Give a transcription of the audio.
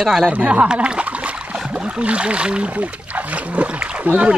കാലായിരുന്നു.